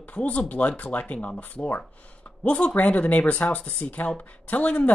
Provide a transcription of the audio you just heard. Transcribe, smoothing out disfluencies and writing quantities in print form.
Pools of blood collecting on the floor. Woolfolk ran to the neighbor's house to seek help, telling him that